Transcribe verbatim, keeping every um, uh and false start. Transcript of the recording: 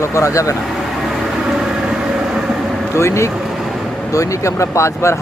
করা যাবে না। দৈনিক দৈনিক আমরা পাঁচবার।